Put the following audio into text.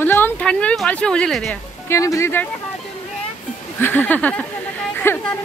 मतलब हम ठंड में भी बारिश में मजे ले रहे हैं। Can you believe that?